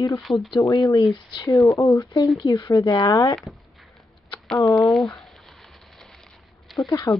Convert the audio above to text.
Beautiful doilies too. Oh, thank you for that. Oh, look at how